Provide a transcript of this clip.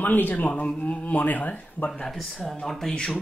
আমার নিজের মনে হয়, but that is not the issue.